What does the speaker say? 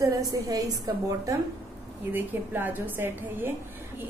तरह से है इसका बॉटम। ये देखिए प्लाजो सेट है ये।